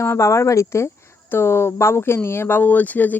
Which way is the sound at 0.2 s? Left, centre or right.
Left.